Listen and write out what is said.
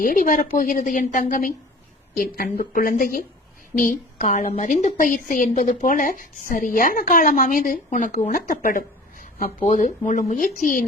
தேடி வரப்போகிறது என் தங்கமே. என் அன்பு குழந்தையே, நீ காலம் அறிந்து பயிர் செய் என்பது போல சரியான காலம் அமைந்து உனக்கு உணர்த்தப்படும். அப்போது முழு முயற்சியை.